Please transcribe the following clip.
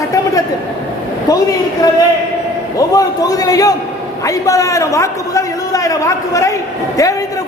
சட்டமன்ற தொகுதி இருக்கிறது. ஒவ்வொரு தொகுதியிலையும் 50,000 வாக்கு முதல் 70,000 வாக்கு வரை தேவேந்திர.